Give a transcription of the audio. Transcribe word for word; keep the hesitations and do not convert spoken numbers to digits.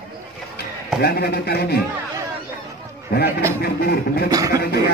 Lagi-lagi kali ini bola terus bergulir kembali ke.